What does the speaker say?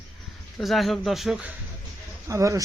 তো যাই হোক দর্শক, আবারও।